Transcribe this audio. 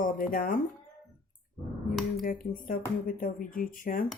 Wody dam. Nie wiem, w jakim stopniu wy to widzicie.